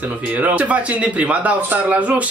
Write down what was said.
Să nu fie rău. Ce facem din prima? Dau start la joc.